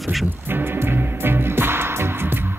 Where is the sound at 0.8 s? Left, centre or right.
Right.